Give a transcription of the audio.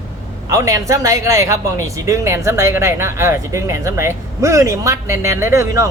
เอาแน่นซ้ำใดก็ได้ครับมองนี่สิดึงแน่นซ้ำใดก็ได้นะเออสิดึงแน่นซ้ำใดมือนี่มัดแน่นๆเลยเด้อพี่น้อง